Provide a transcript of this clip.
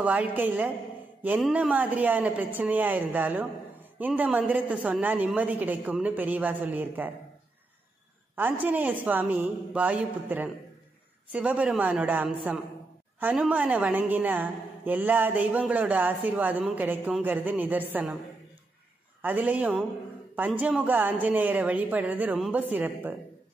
வாழ்க்கையில் என்ன மாதிரியான பிரச்சனையாக இருந்தாலும் இந்த மந்திரத்தை சொன்னால் நிம்மதி கிடைக்கும்னு பெரியவா சொல்லியிருக்கார். ஆஞ்சநேய சுவாமி வாயுபுத்திரன், சிவபெருமானோட அம்சம். ஹனுமான வணங்கினா எல்லா தெய்வங்களோட ஆசீர்வாதமும் கிடைக்குங்கிறது நிதர்சனம். அதுலேயும் பஞ்சமுக ஆஞ்சநேயரை வழிபடுறது ரொம்ப சிறப்பு.